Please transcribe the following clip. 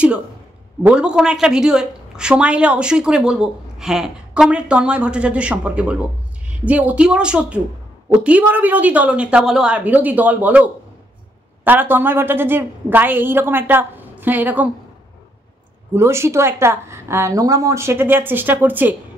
ছিল, বলবো কোনো একটা ভিডিওয়, সময় এলে অবশ্যই করে বলবো। হ্যাঁ, কমরেড তন্ময় ভট্টাচার্যের সম্পর্কে বলবো যে অতি বড় শত্রু, অতি বড় বিরোধী দল নেতা বলো আর বিরোধী দল বলো, তারা তন্ময় ভট্টাচার্যের গায়ে এইরকম একটা এরকম কুলসিত একটা নোংরামো সেটে দেওয়ার চেষ্টা করছে।